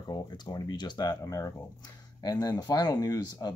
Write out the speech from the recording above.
It's going to be just that, a miracle. And then the final news of